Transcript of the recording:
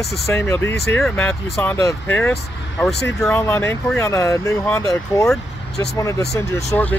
This is Samuel Dees here at Matthews Honda of Paris. I received your online inquiry on a new Honda Accord. Just wanted to send you a short video.